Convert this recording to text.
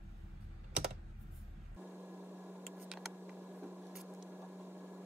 (no speech)